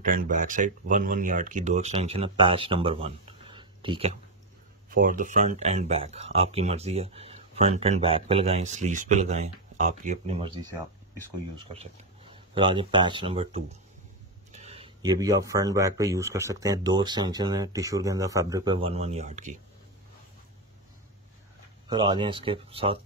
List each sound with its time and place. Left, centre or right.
0.0 s speech: right
4.8 s speech: right
21.8 s speech: centre